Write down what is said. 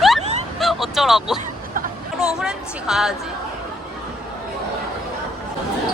어쩌라고. 바로 후렌치 가야지.